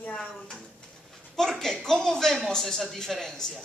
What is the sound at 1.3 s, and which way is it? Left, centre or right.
Speech, centre.